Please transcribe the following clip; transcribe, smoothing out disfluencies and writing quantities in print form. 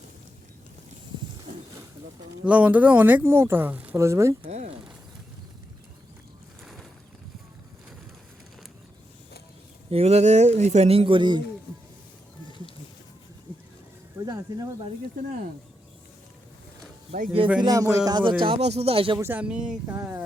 লবণ তো অনেক মোটা পলাশ ভাই। হ্যাঁ। এগুলাতে রিফাইনিং করি। ওই যে হাসিনা আমার বাড়ি গেছে না ভাই, গেছিলাম ওই কাজের চাপ আছে তো, আইসা বসে আমি।